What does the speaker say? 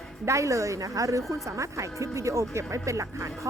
ได้เลยนะคะ หรือคุณสามารถถ่ายคลิปวิดีโอเก็บไว้เป็นหลักฐานข้อ